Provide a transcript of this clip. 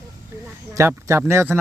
จับแนวถ